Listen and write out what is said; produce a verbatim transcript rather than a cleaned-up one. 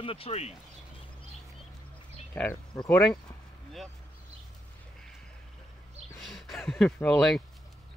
In the tree. Okay, recording. Yep. Rolling.